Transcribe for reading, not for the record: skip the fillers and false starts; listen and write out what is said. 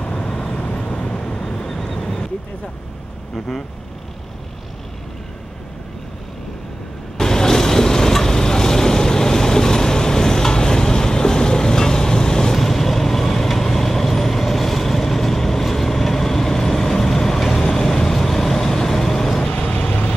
¿Viste esa?